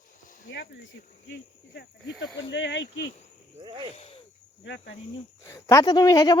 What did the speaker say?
हे आपलं शेत घ्यायची की जाताना. इथं पण लय आहे की जाताना नेऊ. तात्या, तुम्ही ह्याच्या.